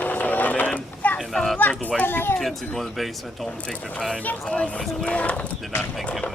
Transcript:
So I went in and told the wife to get the kids to go in the basement, told them to take their time. It was a long ways away. Did not think it would.